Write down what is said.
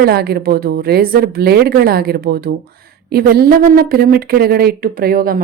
ಆಗಿರ್ಬೋದು, ರೇಸರ್ ಬ್ಲೇಡ್ಗಳಾಗಿರ್ಬೋದು, ಇವೆಲ್ಲವನ್ನ ಪಿರಮಿಡ್ ಕೆಳಗಡೆ ಇಟ್ಟು ಪ್ರಯೋಗ.